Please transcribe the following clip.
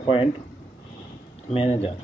Point manager.